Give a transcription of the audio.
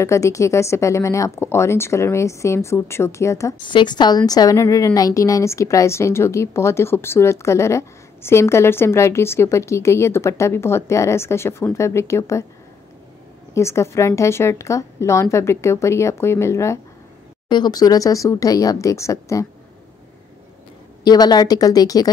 का देखिएगा, इससे पहले मैंने आपको ऑरेंज कलर में same suit show किया था। 6799 इसकी प्राइस रेंज होगी। बहुत ही खूबसूरत कलर है, सेम कलर से एम्ब्रॉयडरी इसके ऊपर की गई है। दुपट्टा भी बहुत प्यारा है इसका, शिफॉन फैब्रिक के ऊपर। इसका फ्रंट है शर्ट का, लॉन फैब्रिक के ऊपर ही आपको ये मिल रहा है। ये खूबसूरत सा सूट है, ये आप देख सकते हैं। ये वाला आर्टिकल देखिएगा,